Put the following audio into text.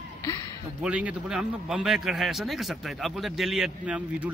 तो बोलेंगे तो बोले हम लोग बम्बई कर है, ऐसा नहीं कर सकता है। आप बोलते दिल्ली में हम we do.